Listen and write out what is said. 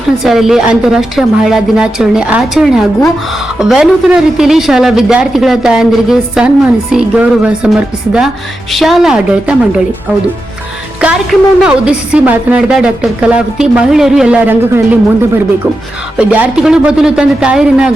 ಶಾಲೆಯಲ್ಲಿ ಅಂತಾರಾಷ್ಟ್ರೀಯ ಮಹಿಳಾ ದಿನಾಚರಣೆ ಆಚರಣೆ ಹಾಗೂ ವಿನೂತನ ರೀತಿಯಲ್ಲಿ ಶಾಲಾ ವಿದ್ಯಾರ್ಥಿಗಳ ತಾಯಂದಿರಿಗೆ ಸನ್ಮಾನಿಸಿ ಗೌರವ ಸಮರ್ಪಿಸಿದ ಶಾಲಾ ಆಡಳಿತ ಮಂಡಳಿ. ಹೌದು, ಕಾರ್ಯಕ್ರಮವನ್ನು ಉದ್ದೇಶಿಸಿ ಮಾತನಾಡಿದ ಡಾಕ್ಟರ್ ಕಲಾವತಿ, ಮಹಿಳೆಯರು ಎಲ್ಲ ರಂಗಗಳಲ್ಲಿ ಮುಂದೆ ಬರಬೇಕು. ವಿದ್ಯಾರ್ಥಿಗಳು ಮೊದಲು ತಂದೆ ತಾಯಿಯರನ್ನ.